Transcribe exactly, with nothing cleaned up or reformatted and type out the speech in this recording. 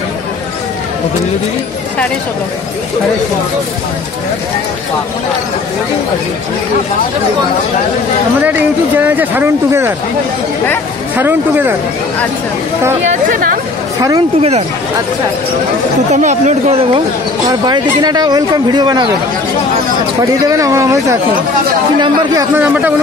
কত নিল দিদি? সাড়ে ষোলো। সাড়ে ষোলো। আমাদের একটা ইউটিউব চ্যানেল আছে সারুন টুগেদার। হ্যাঁ, সারুন টুগেদার। আচ্ছা, কি আছে নাম? সারুন টুগেদার। আচ্ছা, তো আমরা আপলোড করে দেবো। আর বাড়িতে কিনা একটা welcome video বানাবেন, পাঠিয়ে দেবেন। আমার আমার কাছে কি নাম্বার, কি আপনার নাম্বারটা বলুন।